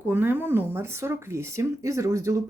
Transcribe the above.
Виконуємо номер 48 із розділу.